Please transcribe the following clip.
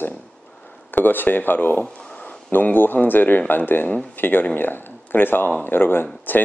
그것이 바로 농구 황제를 만든 비결입니다. 그래서 여러분, 제